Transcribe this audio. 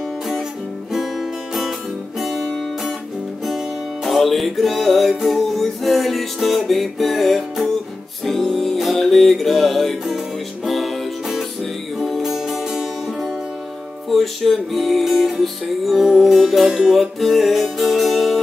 Alegrai-vos, Ele está bem perto, sim, alegrai-vos mais no Senhor. Foste amigo, Senhor, da tua terra.